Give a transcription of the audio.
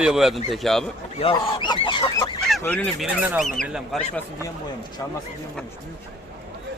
Boyadın peki abi? Ya köylünün birinden aldım ellem. Karışmasın diye mi boyamış, çalmasın diye mi boyamış? Bilmiyorum ki.